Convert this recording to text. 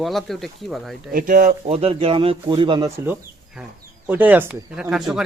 গলাতে ওটা কি বাঁধা এটা? এটা ওদের গ্রামে কড়ি বাঁধা ছিল। হ্যাঁ। ওইটাই আছে। এটা কার্যকরী।